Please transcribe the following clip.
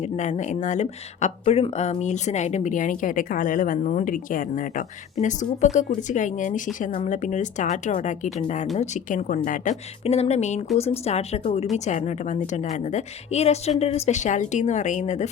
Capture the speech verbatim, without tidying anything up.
കഴിഞ്ഞിട്ടുണ്ടായിരുന്നു. എന്നാലും അപ്പോഴും മീൽസിനായിട്ടും ബിരിയാണിക്കായിട്ടൊക്കെ ആളുകൾ വന്നുകൊണ്ടിരിക്കുകയായിരുന്നു കേട്ടോ. പിന്നെ സൂപ്പൊക്കെ കുടിച്ച് കഴിഞ്ഞതിന് ശേഷം നമ്മൾ പിന്നെ ഒരു സ്റ്റാർട്ടർ ഓർഡർ ആക്കിയിട്ടുണ്ടായിരുന്നു, ചിക്കൻ കൊണ്ടാട്ടം. പിന്നെ നമ്മുടെ മെയിൻ കോഴ്സും സ്റ്റാർട്ടറൊക്കെ ഒരുമിച്ചായിരുന്നു കേട്ടോ വന്നിട്ടുണ്ടായിരുന്നത്. ഈ റെസ്റ്റോറൻറ്റിന്റെ ഒരു സ്പെഷ്യാലിറ്റി എന്ന് പറയുന്നത്.